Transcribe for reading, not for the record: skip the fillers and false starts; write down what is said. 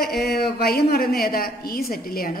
Y എന്ന് പറയുന്നത് ഏതാ? ഈ സെറ്റിലെയാണ്.